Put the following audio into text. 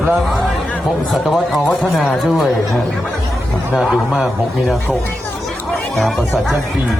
รักพงศตวรรษอวัฒนาด้วยนะ น่าดูมาก 6 มีนาคม ปราสาทชั้นปี